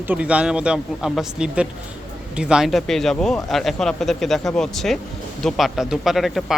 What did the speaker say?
ডিজাইনের মধ্যে আমরা স্লিভসের ডিজাইনটা পেয়ে যাব। আর এখন আপনাদেরকে দেখাবো হচ্ছে দোপাট্টা। দোপাট্টার একটা।